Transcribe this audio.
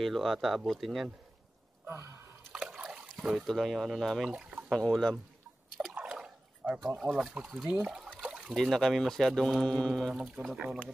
Kilo ata abutin yan. So ito lang yung ano namin, pang-ulam. Our pang ulam for today. Hindi na kami masyadong Magtulo-tulo.